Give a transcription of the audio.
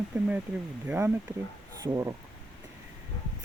см, в діаметрі 40.